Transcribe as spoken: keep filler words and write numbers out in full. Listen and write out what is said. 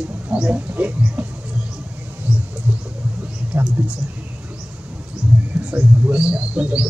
ចាំតិចសិនស្អីមក។